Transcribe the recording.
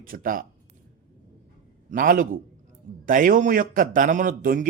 4. దైవము యొక్క ధనమును.